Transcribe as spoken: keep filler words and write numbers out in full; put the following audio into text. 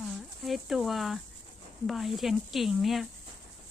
ไอ้ตัว ใบเทียนกิ่งเนี่ย